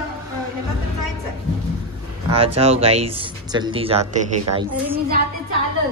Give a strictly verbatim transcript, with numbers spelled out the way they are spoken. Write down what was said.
ह्याला तर जायचंय. आ जाओ गाइस, जल्दी जाते हैं गाइस. अरे, मी जाते चालत.